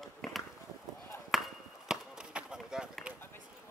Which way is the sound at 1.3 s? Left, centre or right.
Centre.